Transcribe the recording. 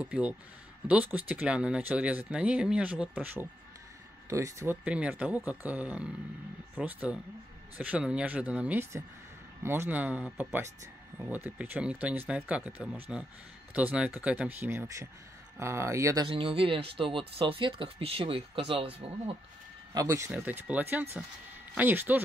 Купил доску стеклянную, начал резать на ней, и у меня живот прошел. То есть вот пример того, как просто совершенно в неожиданном месте можно попасть. Вот, и причем никто не знает, как это можно, кто знает, какая там химия вообще. Я даже не уверен, что вот в салфетках, в пищевых, казалось бы, ну вот обычные вот эти полотенца, они же тоже.